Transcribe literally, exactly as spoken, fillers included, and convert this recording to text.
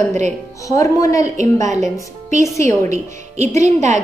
ತೊಂದರೆ, hormonal imbalance, P C O D ಇದರಿಂದಾಗಿ.